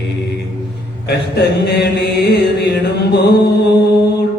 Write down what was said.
കഷ്ടങ്ങളേറിടുമ്പോൾ.